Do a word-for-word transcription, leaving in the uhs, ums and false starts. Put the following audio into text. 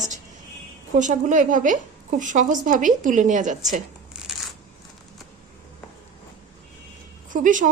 খোসাগুলো এভাবে খুব সহজভাবেই তুলে নেওয়া যাচ্ছে, খুবই সহজ।